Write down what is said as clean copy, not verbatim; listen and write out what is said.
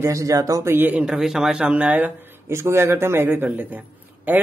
जैसे जाता हूँ तो ये इंटरफेस हमारे सामने आएगा। इसको क्या करते हैं, हम एग्री कर लेते हैं।